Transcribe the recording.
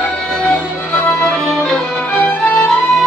(no speech)